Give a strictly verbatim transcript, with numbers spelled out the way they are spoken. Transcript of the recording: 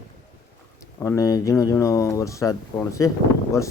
અને ઝીણો ઝીણો વરસાદ પણ છે.